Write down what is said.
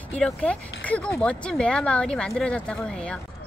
이렇게 크고 멋진 매화마을이 만들어졌다고 해요.